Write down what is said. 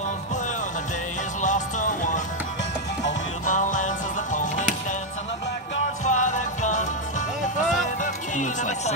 Blue and the day is lost to one. I wield my lance as the ponies dance and the blackguards fire their guns. Looks like.